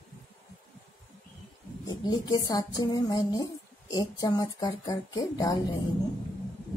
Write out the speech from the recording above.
इडली के सांचे में मैंने एक चम्मच कर करके डाल रही हूँ।